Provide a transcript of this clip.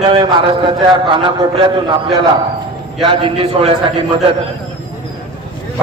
नव्हे, महाराष्ट्राच्या कानाकोपऱ्यातून आपल्याला या दिंडी सोहळ्यासाठी मदत.